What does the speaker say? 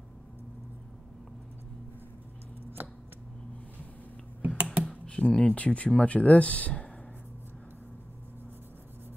Shouldn't need too much of this.